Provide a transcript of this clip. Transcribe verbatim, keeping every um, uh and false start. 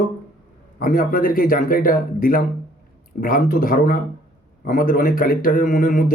আমি আপনাদেরকে এই জানকারিটা দিলাম। ভ্রান্ত ধারণা আমাদের অনেক কালেক্টরের মনের মধ্যে।